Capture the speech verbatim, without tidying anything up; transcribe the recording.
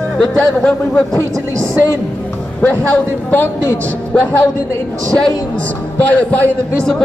The devil, when we repeatedly sin, we're held in bondage, we're held in, in chains by, by an invisible